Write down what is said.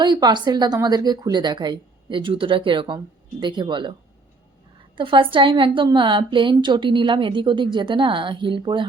এই পার্সেলটা তোমাদেরকে খুলে দেখাই যে জুতোটা কীরকম, দেখে বলো। তো ফার্স্ট টাইম একদম প্লেন চটি নিলাম, এদিক ওদিক যেতে না হিল পরে।